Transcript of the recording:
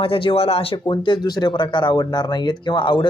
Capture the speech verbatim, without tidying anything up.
माझ्या जीवाला असे कोणतेच दुसरे प्रकार आवडणार नाहीयेत किंवा आवडत.